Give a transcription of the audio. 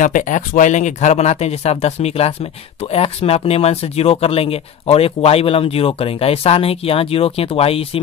यहाँ पे x Y लेंगे, घर बनाते हैं जैसे आप 10वीं क्लास में, तो एक्स में अपने मन से जीरो कर लेंगे और एक वाई वाला हम जीरो करेंगे। ऐसा नहीं कि यहाँ जीरो किए तो वाई इसी।